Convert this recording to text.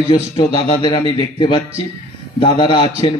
জ্যেষ্ঠ দাদাদের আমি দেখতে পাচ্ছি, দাদারা আছেন।